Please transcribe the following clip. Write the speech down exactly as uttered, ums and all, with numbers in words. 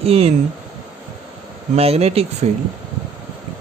In magnetic field.